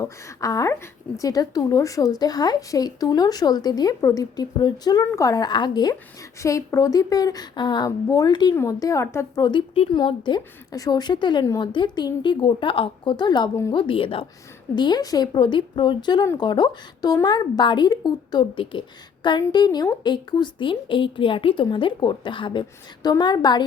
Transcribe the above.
আর যেটা তুলোর সলতে হয়, সেই তুলোর সলতে দিয়ে প্রদীপটি প্রজ্বলন করার আগে সেই প্রদীপের বোলটির মধ্যে, অর্থাৎ প্রদীপটির মধ্যে সর্ষে তেলের মধ্যে 3টি গোটা অক্ষত লবঙ্গ দিয়ে দাও। দিয়ে সেই প্রদীপ প্রজ্বলন করো তোমার বাড়ির উত্তর দিকে। কন্টিনিউ 21 দিন এই ক্রিয়াটি তোমাদের করতে হবে। তোমার বাড়ির।